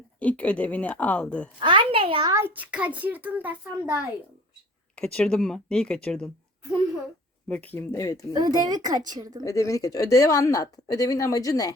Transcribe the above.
İlk ödevini aldı. Anne ya, hiç kaçırdım desem daha iyi olur. Kaçırdın mı? Neyi kaçırdın? Bunu. Bakayım. Evet. Bunu Ödevi kaçırdım. Ödevini kaçır. Ödevi anlat. Ödevin amacı ne?